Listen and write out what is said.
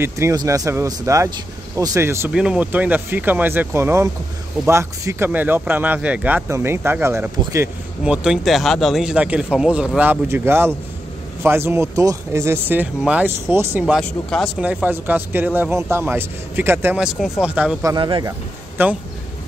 Litrinhos nessa velocidade, ou seja, subindo o motor ainda fica mais econômico, o barco fica melhor para navegar também, tá, galera? Porque o motor enterrado, além de dar aquele famoso rabo de galo, faz o motor exercer mais força embaixo do casco, né? E faz o casco querer levantar mais. Fica até mais confortável para navegar. Então,